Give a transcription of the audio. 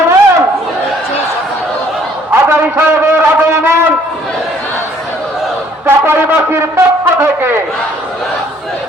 আজহারী সাহেবের আগমন চাপাইবাসীর পক্ষ থেকে।